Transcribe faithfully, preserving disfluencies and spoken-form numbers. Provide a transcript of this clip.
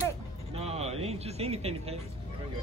No, it ain't just any fanny pack.